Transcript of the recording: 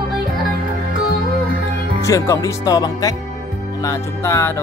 Chuyển cổng digital bằng cách là chúng ta.